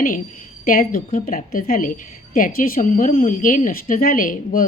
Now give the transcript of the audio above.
त्यास दुःख प्राप्त झाले. त्याचे 100 मुलगे नष्ट झाले व.